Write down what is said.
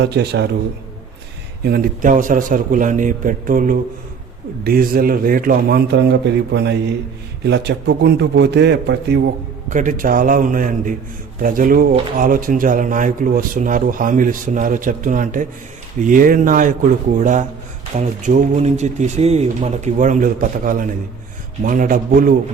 చేశారు. ఇంకా నిత్యావసర సరుకులని, పెట్రోలు, డీజిల్ రేట్లు అమాంతరంగా పెరిగిపోయినాయి. ఇలా చెప్పుకుంటూ పోతే ప్రతి ఒక్కటి చాలా ఉన్నాయండి. ప్రజలు ఆలోచించాలి. నాయకులు వస్తున్నారు, హామీలు ఇస్తున్నారు, చెప్తున్నారు అంటే ఏ నాయకుడు కూడా తన జోబు నుంచి తీసి మనకి ఇవ్వడం లేదు పథకాలు అనేది. మన డబ్బులు.